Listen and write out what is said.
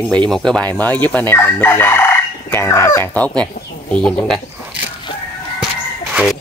Chuẩn bị một cái bài mới giúp anh em mình nuôi gà càng ngày càng tốt nha. Thì nhìn chúng ta. Thì.